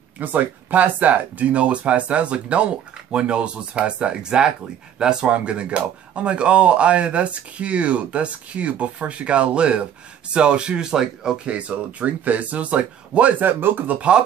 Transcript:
It's like, past that. Do you know what's past that? I was like, no one knows what's past that. Exactly. That's where I'm gonna go. I'm like, oh, that's cute. That's cute. But first you gotta live. So she was like, okay, so drink this. And it was like, what is that, milk of the poppy?